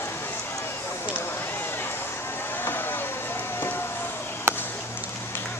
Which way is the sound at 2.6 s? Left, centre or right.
Left.